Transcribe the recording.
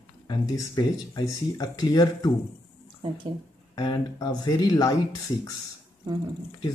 And this page I see a clear 2. Okay. And a very light 6. It is.